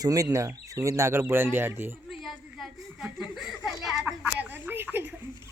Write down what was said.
સુમિતને આગળ બોલાવીને બેહાડી દઈએ.